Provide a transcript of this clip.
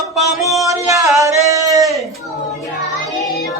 Bappa Morya रे.